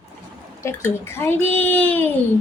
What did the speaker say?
এটা কে খায় রে?